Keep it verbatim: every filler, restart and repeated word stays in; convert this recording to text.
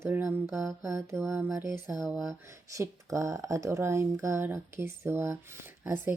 아둘람과 가드와 마레사와 십과 아도라임과 라키스와.